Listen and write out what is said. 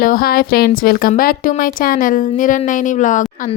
Hello hi friends, welcome back to my channel Niran Naini vlog.